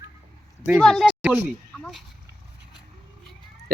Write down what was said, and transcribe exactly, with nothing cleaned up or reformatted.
বলবি। আমার।